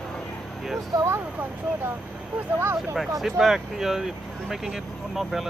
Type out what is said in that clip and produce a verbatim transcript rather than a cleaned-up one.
Yes. Who's the one who control the? Who's the one who can Sit back. Sit control? back. You're making it not balanced.